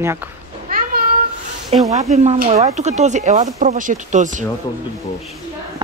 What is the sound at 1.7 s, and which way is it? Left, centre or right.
Speech, right.